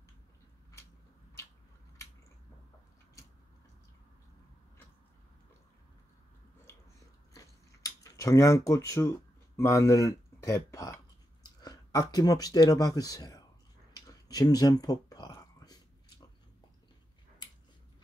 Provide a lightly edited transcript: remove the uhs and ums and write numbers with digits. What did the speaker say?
청양고추, 마늘, 대파 아낌없이 때려 박으세요. 침샘 폭파.